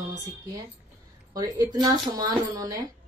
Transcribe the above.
दोनों सिक्के हैं और इतना सामान उन्होंने।